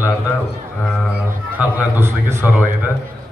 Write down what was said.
Xalqlar do'stligi saroyida.